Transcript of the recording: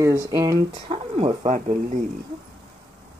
Is in Tamworth, I believe.